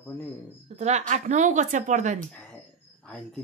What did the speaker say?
पनि। तर 8-9 कक्षा पढ्दा नि।